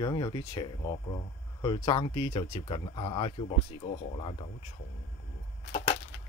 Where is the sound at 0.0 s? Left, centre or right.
Centre.